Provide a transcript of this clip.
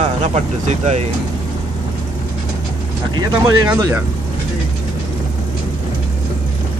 Una partecita ahí. Aquí ya estamos llegando ya. Sí.